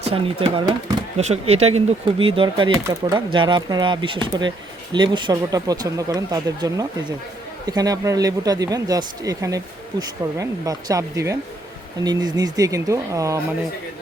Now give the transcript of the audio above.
ইচ্ছা নিতে পারবেন। দর্শক, এটা কিন্তু খুবই দরকারি একটা প্রোডাক্ট, যারা আপনারা বিশেষ করে লেবুর শরবতটা পছন্দ করেন তাদের জন্য। এই যে এখানে আপনারা লেবুটা দিবেন, জাস্ট এখানে পুশ করবেন বা চাপ দিবেন, নিচ দিয়ে কিন্তু মানে।